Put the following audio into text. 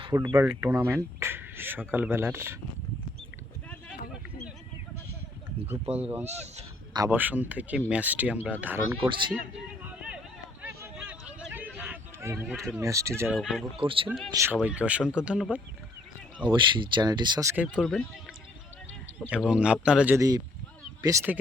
Football tournament সকালবেলার গোপালগঞ্জ আবাসন থেকে ম্যাচটি আমরা ধারণ করছি। এই মুহূর্তে ম্যাচটি যারা উপভোগ করছেন সবাইকে অসংখ্য ধন্যবাদ। অবশ্যই চ্যানেলটি সাবস্ক্রাইব করবেন এবং আপনারা যদি পেজ থেকে।